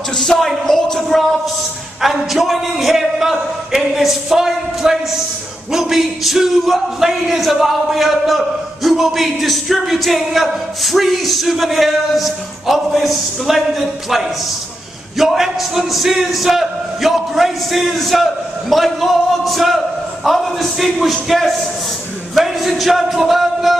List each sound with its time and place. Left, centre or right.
0.1 s a sound: centre
1.0 s speech: centre
22.3 s music: centre